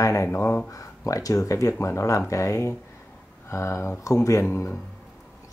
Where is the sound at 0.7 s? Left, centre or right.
Left.